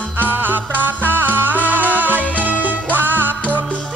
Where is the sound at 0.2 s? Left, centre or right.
Right.